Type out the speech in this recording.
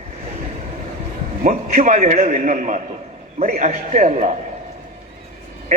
ಮುಖ್ಯವಾಗಿ ಹೇಳೋದು ಇನ್ನೊಂದು ಮಾತು, ಬರೀ ಅಷ್ಟೇ ಅಲ್ಲ.